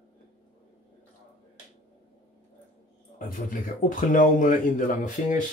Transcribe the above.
Het wordt lekker opgenomen in de lange vingers.